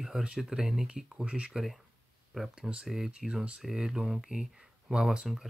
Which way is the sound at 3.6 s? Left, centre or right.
Centre.